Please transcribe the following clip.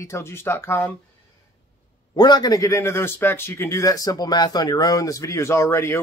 detailjuice.com. We're not going to get into those specs. You can do that simple math on your own. This video is already